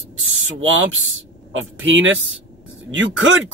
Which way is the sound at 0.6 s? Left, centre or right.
Right.